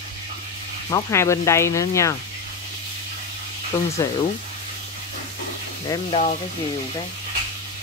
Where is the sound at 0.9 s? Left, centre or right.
Centre.